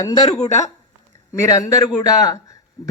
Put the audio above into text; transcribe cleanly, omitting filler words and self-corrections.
మీరందరూ కూడా.